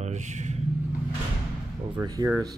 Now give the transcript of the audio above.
Over here is